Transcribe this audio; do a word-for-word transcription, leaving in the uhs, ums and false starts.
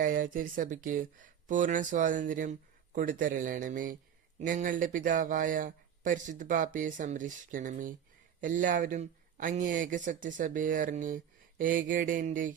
തിരുസഭയ്ക്ക് പൂർണ്ണ സ്വാതന്ത്ര്യം കൊടുത്തരുളണമേ. ഞങ്ങളുടെ പിതാവായ പരിശുദ്ധ പാപ്പയെ സംരക്ഷിക്കണമേ. എല്ലാവരും അങ്ങേ ഏക സത്യസഭയെ അറിഞ്ഞ് ഏകയിടയന്റെ.